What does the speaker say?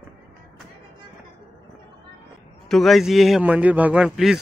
तो गाइज ये है मंदिर भगवान, प्लीज़।